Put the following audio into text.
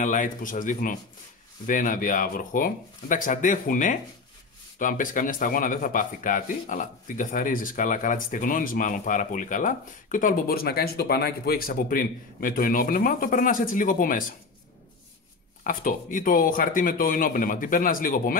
Light που σας δείχνω δεν είναι αδιάβροχο. Εντάξει, αντέχουνε. Το αν πέσει καμιά σταγόνα δεν θα πάθει κάτι, αλλά την καθαρίζεις καλά, καλά, τη στεγνώνεις μάλλον πάρα πολύ καλά. Και το άλλο που μπορείς να κάνεις, το πανάκι που έχεις από πριν με το οινόπνευμα, το περνάς έτσι λίγο από μέσα. Αυτό. Ή το χαρτί με το οινόπνευμα, την περνάς λίγο από μέσα.